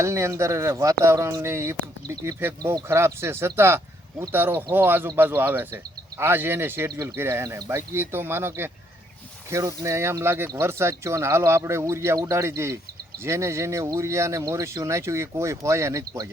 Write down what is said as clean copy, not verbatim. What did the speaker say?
હાલની અંદર વાતાવરણની ઇફેક્ટ બહુ ખરાબ છે, છતાં ઉતારો 100 આજુબાજુ આવે છે. આ જ એને શેડ્યુલ કર્યા એને. બાકી તો માનો કે ખેડૂતને એમ લાગે કે વરસાદ થયો ને હાલો આપણે ઉરિયા ઉડાડી દઈએ. જેને જેને ઉરિયા ને મોરસિયું નાખ્યું એ કોઈ હોય નહીં પહોંચ્યા.